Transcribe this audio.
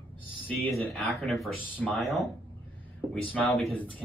C is an acronym for smile. We smile because it's